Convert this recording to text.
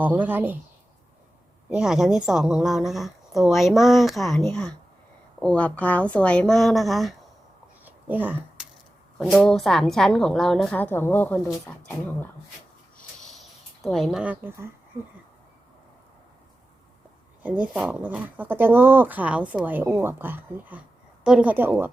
องนะคะนี่ นี่ค่ะ ชั้นที่สองของเรานะคะ สวยมากค่ะนี่ค่ะ อวบขาวสวยมากนะคะ นี่ค่ะ คอนโดสามชั้นของเรานะคะถั่วงอกคอนโดสามชั้นของเรา สวยมากนะคะ ชั้นที่สองนะคะเขาก็จะงอกขาวสวยอวบค่ะนี่ค่ะ ต้นเขาจะอวบ